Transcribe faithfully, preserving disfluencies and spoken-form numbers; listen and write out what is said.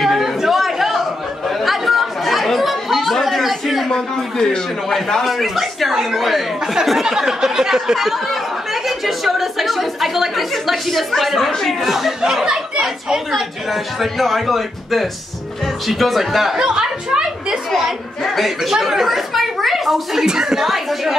No, I don't. I go. I do a pose. Monkey see, monkey do. Away. Mallory was scaring them away. Megan just showed us like she goes. I go like this, like she does Spider-Man. No, she doesn't. No. It's like this. I told her to do that. She's like, no, I go like this. She goes like that. No, I tried this one. Wait, but she but it hurts my wrist. Oh, so you just lied.